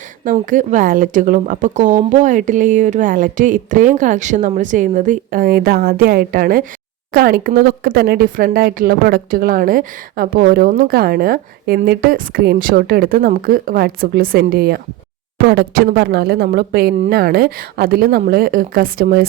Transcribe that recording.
നമുക്ക് വാലറ്റുകളും. അപ്പോൾ കോംബോ ആയിട്ടുള്ള ഈ ഒരു വാലറ്റ് ഇത്രയും കളക്ഷൻ നമ്മൾ ചെയ്യുന്നത് ഇതാദ്യമായിട്ടാണ്. കാണിക്കുന്നതൊക്കെ തന്നെ ഡിഫറെന്റ് ആയിട്ടുള്ള പ്രൊഡക്റ്റുകളാണ്. അപ്പോൾ ഓരോന്നും കാണുക, എന്നിട്ട് സ്ക്രീൻഷോട്ട് എടുത്ത് നമുക്ക് വാട്സപ്പിൽ സെൻഡ് ചെയ്യാം. പ്രൊഡക്റ്റ് എന്ന് പറഞ്ഞാൽ നമ്മൾ പെന്നാണ്. അതിൽ നമ്മൾ കസ്റ്റമേഴ്സ്.